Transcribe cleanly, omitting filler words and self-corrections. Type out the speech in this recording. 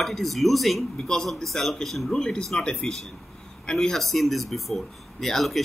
What it is losing because of this allocation rule, it is not efficient. And we have seen this before. The allocation